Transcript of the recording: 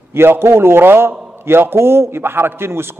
يقول را يقو، يبقى حركتين وسكون.